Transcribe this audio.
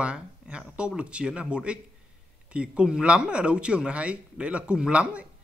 Hạng top lực chiến là 1x, thì cùng lắm là đấu trường là 2x, đấy là cùng lắm đấy.